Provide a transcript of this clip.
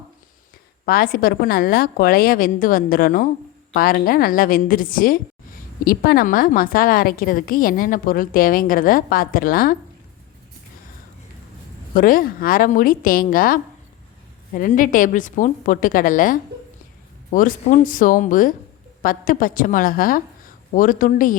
பாசிப்பருப்பு நல்லா கொழையாக வெந்து வந்துடணும். பாருங்கள், நல்லா வெந்துருச்சு. இப்போ நம்ம மசாலா அரைக்கிறதுக்கு என்னென்ன பொருள் தேவைங்கிறத பார்த்துடலாம். ஒரு அரை மூடி தேங்காய், 2 டேபிள் ஸ்பூன் பொட்டுக்கடலை, 1 ஸ்பூன் சோம்பு, 10 பச்சை மிளகா, ஒரு துண்டு.